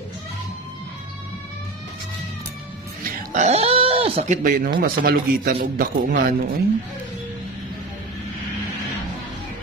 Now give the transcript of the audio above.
Ah, sakit ba yun, no? Basta malugitan og dako nga ano eh.